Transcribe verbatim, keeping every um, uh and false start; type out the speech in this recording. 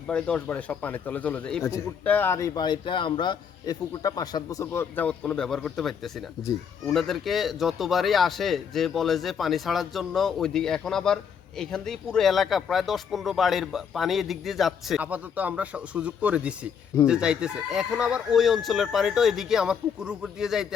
বাড়ি দশ বাড়ি সব পানির তলে চলে যায়। এই পুকুরটা আর এই বাড়িটা আমরা এই পুকুরটা পাঁচ সাত বছর পর যাবত কোনো ব্যবহার করতে পারতেছি না। জি। ওনাদেরকে যতবারই আসে যে বলে যে পানি ছাড়ার জন্য ওইদিকে, এখন আবার এখান দিয়ে পুরো এলাকা প্রায় দশ পনেরো বাড়ির বা- পানি এদিক দিয়ে যাচ্ছে। আপাতত আমরা স- সুযোগ করে দিছি যে যাইতেছে। এখন আবার ওই অঞ্চলের পানিটাও এদিকে আমার পুকুরের উপর দিয়ে যাইতে।